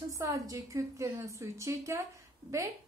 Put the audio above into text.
Sadece köklerinin suyu çeker ve